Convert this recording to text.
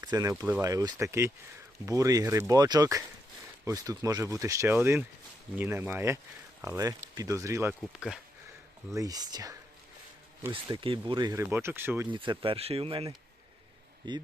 Це не впливає. Ось такий бурий грибочок. Ось тут може бути ще один. Ні, немає. Але підозріла купка листя. Ось такий бурий грибочок. Сьогодні це перший у мене. І